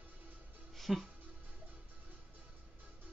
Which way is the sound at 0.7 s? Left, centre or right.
Centre.